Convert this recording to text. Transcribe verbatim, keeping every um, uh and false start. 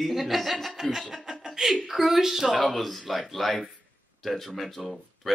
Is, is crucial. Crucial. That was like life detrimental.